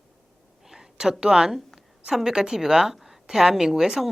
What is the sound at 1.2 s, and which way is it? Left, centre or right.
A woman's voice, centre.